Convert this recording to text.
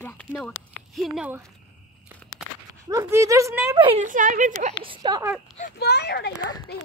Noah, Noah. Look, dude, there's an airplane. It's not even ready to start. Why are they up there?